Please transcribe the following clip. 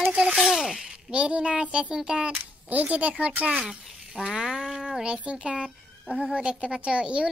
চলো চলো চলো, very nice racing car. এই যে দেখো truck, wow racing car. ওহো, দেখতে পাচ্ছ। ইউ.